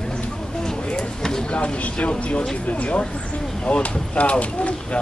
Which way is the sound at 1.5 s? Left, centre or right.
Left.